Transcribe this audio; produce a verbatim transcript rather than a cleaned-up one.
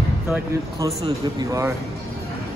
I feel like the closer to the group you are,